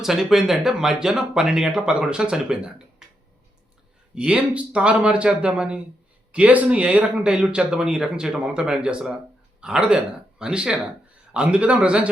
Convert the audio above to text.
చనిపోయిందంటే మధ్యాహ్నం 12 గంటల 11 నిమిషాలు చనిపోయిందంట. ఏం తారుమారు చేద్దామని, కేసుని ఏ రకంగా డైల్యూట్ చేద్దామని ఈ రకం చేయడం మమతా బెనర్జీ అసలు ఆడదేనా, మనిషేనా? అందుకే రిజైన్.